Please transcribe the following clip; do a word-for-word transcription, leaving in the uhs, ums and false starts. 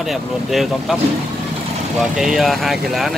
Đẹp luôn, đều tăm tắp. Và cái hai cái lá này.